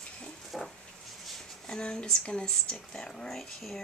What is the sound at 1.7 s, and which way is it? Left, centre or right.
Speech, centre.